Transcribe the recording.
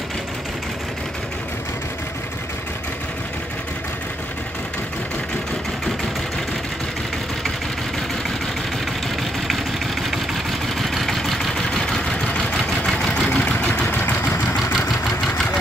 (no speech)